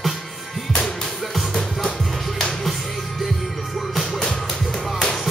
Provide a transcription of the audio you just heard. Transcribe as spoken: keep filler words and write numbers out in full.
He's a reflection of Doctor Dre in his heyday in the worst way. The Bob.